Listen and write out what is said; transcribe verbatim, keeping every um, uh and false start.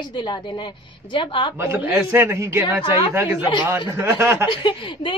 दिला देना है। जब आप मतलब ऐसे नहीं कहना चाहिए था कि ज़बान।